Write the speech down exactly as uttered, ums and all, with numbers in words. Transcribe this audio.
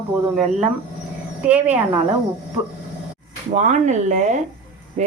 போதும் வெல்லம். தேவையான அளவு உப்பு. வாணலில்.